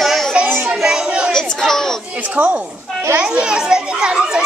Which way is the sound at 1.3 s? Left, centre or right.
Centre.